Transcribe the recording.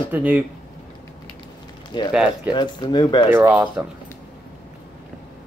The new basket. That's the new basket. They were awesome.